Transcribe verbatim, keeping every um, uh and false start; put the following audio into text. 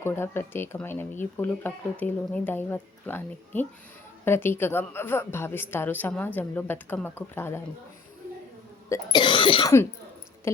కూడా ప్రత్యేకమైనవి. ఈ పూలు ప్రకృతిలోని దైవత్వానికి ప్రతీకగా భావిస్తారు. సమాజంలో బతుకమ్మకు ప్రాధాన్యత.